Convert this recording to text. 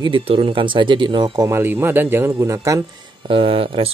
Diturunkan saja di 0,5 dan jangan gunakan.